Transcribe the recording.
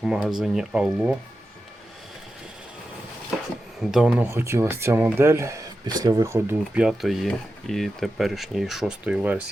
В магазині Allo. Давно хотілася ця модель після виходу п'ятої і теперішньої шостої версії.